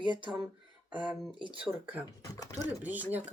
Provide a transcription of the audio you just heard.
Kobietą i córkę. Który bliźniak